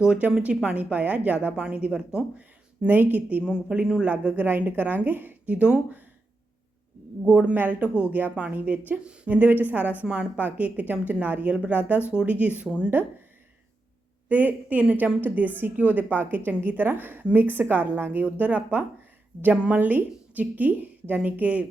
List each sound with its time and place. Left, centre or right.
0.0 s a woman's voice: centre
2.8 s a woman's voice: right
3.4 s a woman's voice: centre
4.4 s a woman's voice: right
5.5 s a woman's voice: centre
7.3 s a woman's voice: centre
7.5 s a woman's voice: right
12.9 s a woman's voice: right
14.3 s a woman's voice: right